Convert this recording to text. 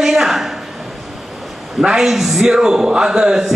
Ina. 90 other.